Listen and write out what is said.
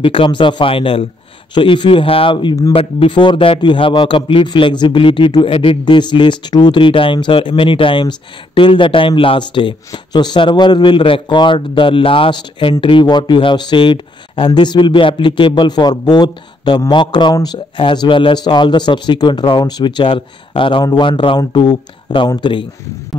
Becomes a final. So if you have, but before that you have a complete flexibility to edit this list 2-3 times or many times till the time last day. So server will record the last entry what you have said, and this will be applicable for both the mock rounds as well as all the subsequent rounds, which are round 1, round 2, round 3.